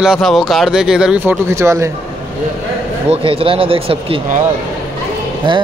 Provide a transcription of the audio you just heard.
मिला था वो कार्ड दे के इधर भी फोटो खिंचवा ले। वो खींच रहा है ना देख सबकी। हाँ। हैं।